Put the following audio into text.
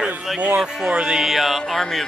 More for the Army of